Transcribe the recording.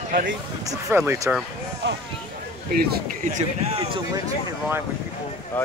Honey? It's a friendly term. Oh. It's a linchpin line when people.